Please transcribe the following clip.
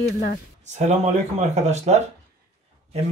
Seyirler. Selamünaleyküm arkadaşlar.